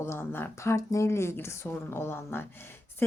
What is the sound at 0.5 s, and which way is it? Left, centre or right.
Speech, left.